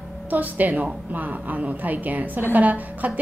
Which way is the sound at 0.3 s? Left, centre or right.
Right.